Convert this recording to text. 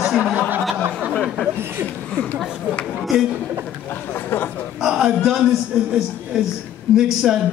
See me up. I've done this, as Nick said,